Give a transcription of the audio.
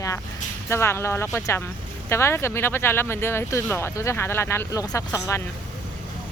ระหว่างรอล็อกประจำแต่ว่าถ้าเกิดมีล็อกประจำแล้วเหมือนเดิมที่ตูนบอกอะตูนจะหาตลาดนัดลงสัก2 วัน